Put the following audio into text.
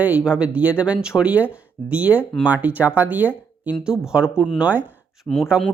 এইভাবে দিয়ে দেবেন ছড়িয়ে দিয়ে, মাটি চাপা দিয়ে, কিন্তু ভরপুর নয়, মোটামুটি।